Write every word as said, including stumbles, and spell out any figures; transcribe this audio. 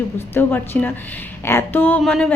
বুঝতেও পারছি না। এত মানে।